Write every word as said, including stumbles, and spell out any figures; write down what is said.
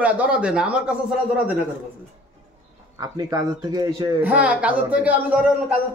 ধরা দেয় না, আমার কাছে ছাড়া ধরা দেয় না কারো কাছে। আপনি কাজের থেকে এসে? হ্যাঁ, কাজের থেকে আমি ধরেন কাজের।